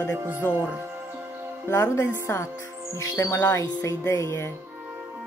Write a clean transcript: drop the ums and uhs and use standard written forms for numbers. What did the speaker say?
De cu zor, la rude în sat, niște mălai să-i deie.